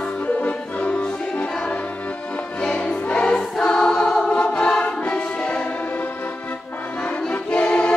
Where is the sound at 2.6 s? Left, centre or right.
Centre.